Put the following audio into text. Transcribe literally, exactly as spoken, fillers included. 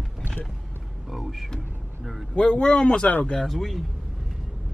Shit. Oh shoot. There we go. We're, we're almost out of gas. We.